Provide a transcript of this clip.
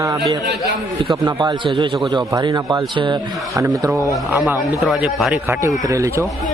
બે પિકઅપના પાલ છે, જોઈ શકો છો, ભારીના પાલ છે. અને મિત્રો, આમાં મિત્રો આજે ભારી ઘાટી ઉતરેલી છે.